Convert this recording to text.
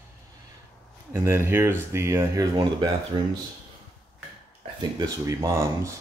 And then here's one of the bathrooms. I think this would be Mom's.